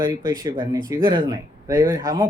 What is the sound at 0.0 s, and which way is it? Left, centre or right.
Speech, centre.